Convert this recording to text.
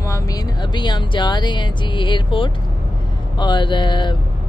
आमीन। अभी हम जा रहे हैं जी एयरपोर्ट और।